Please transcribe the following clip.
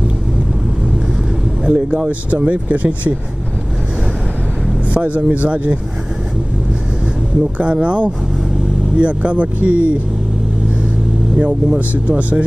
É legal isso também, porque a gente faz amizade no canal e acaba que em algumas situações.